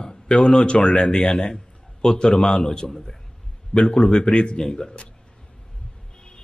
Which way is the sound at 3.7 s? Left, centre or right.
Left.